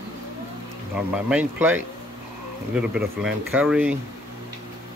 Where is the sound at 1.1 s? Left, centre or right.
Centre.